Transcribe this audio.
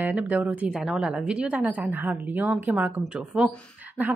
نبداو الروتين تاعنا ولا la vidéo تاعنا تاع نهار اليوم. كيما راكم تشوفوا نهار.